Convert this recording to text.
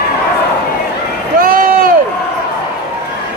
Go!